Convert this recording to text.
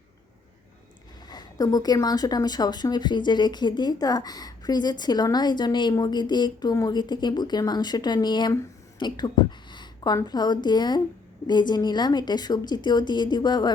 তো বুকের মাংসটা আমি সবসময় ফ্রিজে রেখে দিই, তা ফ্রিজে ছিল না, এই জন্য এই মুরগি দিয়ে একটু মুরগি থেকে বুকের মাংসটা নিয়ে একটু কর্নফ্লাওয়ার দিয়ে ভেজে নিলাম। এটা সবজিতেও দিয়ে দিব, আবার।